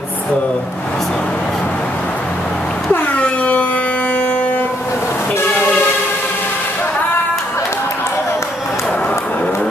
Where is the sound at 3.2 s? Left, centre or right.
Left.